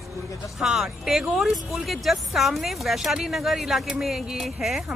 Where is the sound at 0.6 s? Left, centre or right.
Centre.